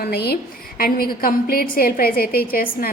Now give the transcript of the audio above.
ఉన్నాయి. అండ్ మీకు complete sale price అయితే ఇచ్చేస్తున్నాను.